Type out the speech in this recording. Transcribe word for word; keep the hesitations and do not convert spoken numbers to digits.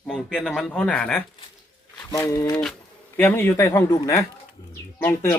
มองเปลี่ยนน้ำมันเผาหนานะ มอง เปลี่ยนมันอยู่ใต้ท้องดุมนะ มองเติม